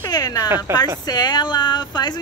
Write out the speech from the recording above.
Pena. Parcela, faz o